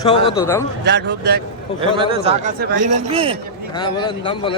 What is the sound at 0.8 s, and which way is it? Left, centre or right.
Speech, right.